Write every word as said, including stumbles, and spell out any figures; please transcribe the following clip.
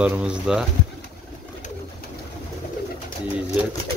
Da iyice.